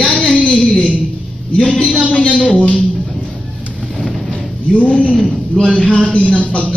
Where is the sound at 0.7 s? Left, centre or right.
Left.